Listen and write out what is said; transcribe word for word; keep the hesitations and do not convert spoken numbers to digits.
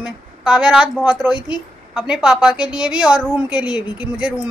में। काव्या रात बहुत रोई थी अपने पापा के लिए भी और रूम के लिए भी कि मुझे रूम।